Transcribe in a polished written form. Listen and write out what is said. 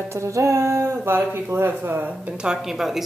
A lot of people have been talking about these.